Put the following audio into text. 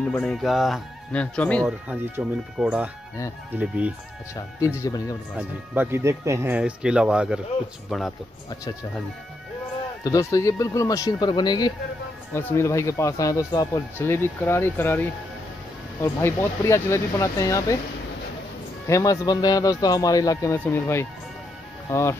बनेगा। चाउमीन और हाँ जी, चाउमीन, पकौड़ा, जलेबी। अच्छा, तीन चीज़ें बनेगी अपने पास। हाँ जी, बाकी देखते हैं इसके अलावा अगर कुछ बना तो। अच्छा, हाँ जी। तो दोस्तों ये बिल्कुल मशीन पर बनेगी और सुनील भाई के पास आए दोस्तों आप, और जलेबी करारी करारी, और भाई बहुत बढ़िया जलेबी बनाते हैं यहाँ पे, फेमस बंदे हैं दोस्तों हमारे इलाके में सुनील भाई। और।